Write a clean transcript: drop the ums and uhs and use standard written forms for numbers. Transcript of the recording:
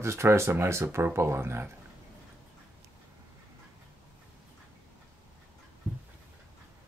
Just try some isopropyl on that.